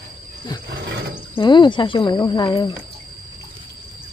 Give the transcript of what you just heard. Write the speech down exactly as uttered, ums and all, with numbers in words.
Ừ, sao chú mày không lại rồi.